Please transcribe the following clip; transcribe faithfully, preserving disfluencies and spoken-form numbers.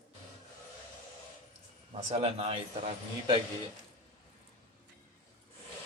ಮಸಾಲೆನ ಈ ಥರ ನೀಟಾಗಿ.